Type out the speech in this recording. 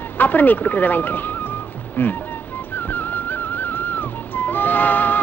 அப்புறம் நீ கொடுக்கறத வாங்கிக்கிறேன். ம்.